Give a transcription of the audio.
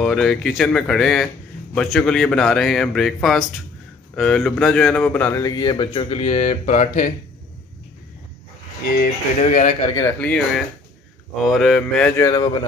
और किचन में खड़े हैं, बच्चों के लिए बना रहे हैं ब्रेकफास्ट। लुबना जो है ना वो बनाने लगी है बच्चों के लिए पराठे, ये पेड़े वगैरह करके रख लिए हुए हैं। और मैं जो है ना वो बना।